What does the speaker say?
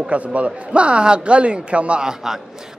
Kasbado ma aha qalinka, ma aha.